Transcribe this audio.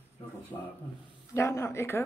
Ook nog slapen? Ja, nou, ik ook.